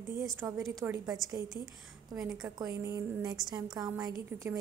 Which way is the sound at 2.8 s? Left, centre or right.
Centre.